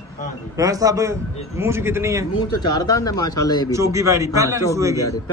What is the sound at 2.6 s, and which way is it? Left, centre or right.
Speech, centre.